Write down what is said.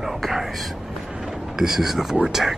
No, guys, this is the vortex.